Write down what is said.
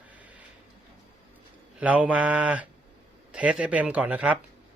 เรามา test FM ก่อนนะครับ